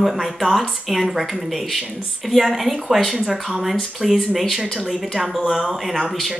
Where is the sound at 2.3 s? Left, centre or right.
Centre.